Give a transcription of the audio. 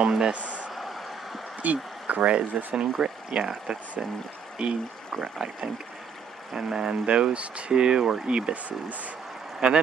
This egret, is this an egret? Yeah, that's an egret, I think. And then those two are ibises. And then